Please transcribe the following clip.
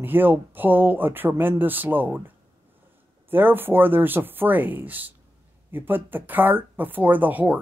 He'll pull a tremendous load. Therefore, there's a phrase, you put the cart before the horse.